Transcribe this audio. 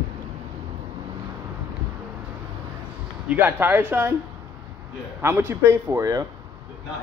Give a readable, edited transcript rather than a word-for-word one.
You got tire shine? Yeah. How much you pay for it, yo? Not.